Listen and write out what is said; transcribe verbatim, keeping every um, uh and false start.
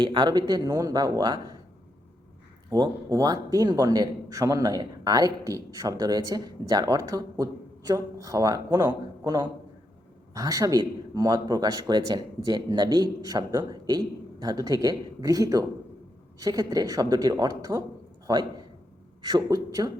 এই আরবিতে নুন বা ওয়া ও ওয়া তিন বর্ণের সমন্বয়ে আরেকটি শব্দ রয়েছে যার অর্থ উচ্চ হওয়া। কোনো কোনো ভাষাবিদ মত প্রকাশ করেছেন যে নবী শব্দ এই ধাতু থেকে গৃহীত, সেক্ষেত্রে শব্দটির অর্থ হয় সুউচ্চ।